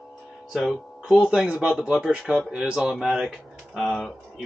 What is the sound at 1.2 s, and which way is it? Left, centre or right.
Speech, centre.